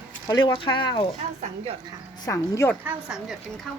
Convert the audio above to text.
เขาเรียกว่าข้าว ข้าวสังหยดค่ะ สังหยด ข้าวสังหยดเป็นข้าว